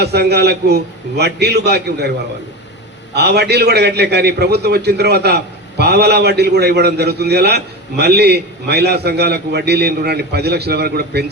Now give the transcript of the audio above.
సంఘాలకు వడ్డీలు బాకీ ఉన్నారు వాళ్ళు. ఆ వడ్డీలు కూడా కట్టలే. కానీ ప్రభుత్వం వచ్చిన తర్వాత పావలా వడ్డీలు కూడా ఇవ్వడం జరుగుతుంది. అలా మళ్ళీ మహిళా సంఘాలకు వడ్డీ లేని రుణాన్ని 10 లక్షల వరకు కూడా పెంచ.